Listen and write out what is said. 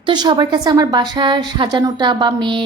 তো সবার কাছে আমার বাসা সাজানোটা বা মেয়ে